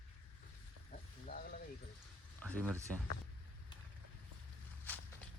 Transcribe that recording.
अशी मिरची.